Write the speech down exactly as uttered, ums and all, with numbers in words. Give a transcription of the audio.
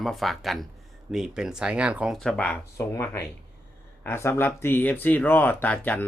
มาฝากกัน นี่เป็นสายงานของฉบาส่งมาให้ อ่าสำหรับที่ FC รอตาจัน